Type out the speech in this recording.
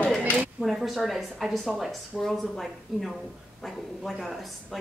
When I first started, I just saw like swirls of like, you know, like a